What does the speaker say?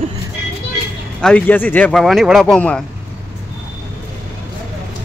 આવી ગયા છે જય ભવાની વડાપાવમાં.